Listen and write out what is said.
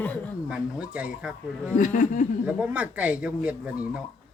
มันมันหัวใจคักเลย แล้วบ่มาใกล้จังเม็ดวันนี้เนาะ